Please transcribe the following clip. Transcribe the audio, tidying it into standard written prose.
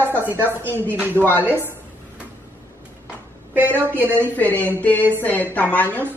Las tacitas individuales, pero tiene diferentes tamaños.